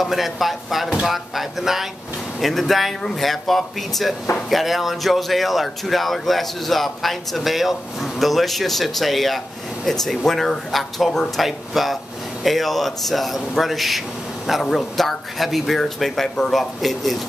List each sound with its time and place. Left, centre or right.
0.0 s speech: centre